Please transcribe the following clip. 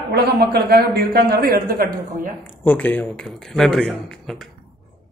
உலக மக்களுக்காக இப்படி இருக்காங்கிறத எடுத்து காட்டியிருக்கோம் ஐயா. Okay okay okay, நன்றி நன்றி.